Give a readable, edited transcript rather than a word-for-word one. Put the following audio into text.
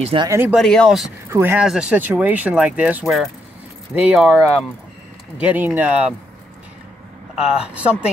Now, anybody else who has a situation like this where they are getting something